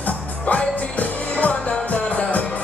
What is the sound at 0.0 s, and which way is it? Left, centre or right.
Music, left.